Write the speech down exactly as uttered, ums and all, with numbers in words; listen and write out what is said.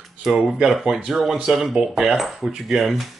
So we've got a point zero one seven bolt gap, which again,